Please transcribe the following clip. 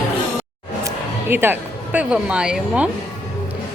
І так, пиво маємо.